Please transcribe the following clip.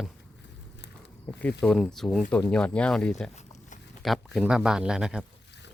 คือต้นสูงต้นยอดยาวดีแท้ กลับขึ้นมาบ้านแล้วนะครับ